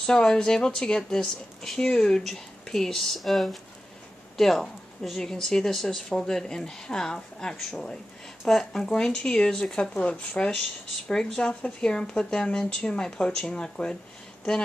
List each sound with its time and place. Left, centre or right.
0.0 s speech: centre
11.1 s speech: centre